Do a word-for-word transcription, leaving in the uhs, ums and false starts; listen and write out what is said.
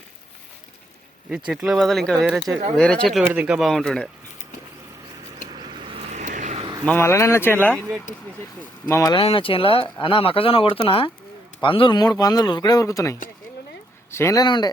ఈ చెట్ల బదులు ఇంకా వేరే చె- వేరే చెట్లు పెడితే ఇంకా బాగుంటుండే. మా మల్లనన్న చేనులా మా మల్లనన్న చేనులా అన్న మొక్కజొన్న కొడుతున్నా, పందులు మూడు పందులు ఉరుకుడే ఉరుకుతున్నాయి, చేనులోనే ఉండే.